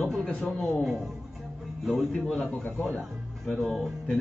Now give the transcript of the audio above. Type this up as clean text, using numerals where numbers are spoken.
No porque somos lo último de la Coca-Cola, pero tenemos.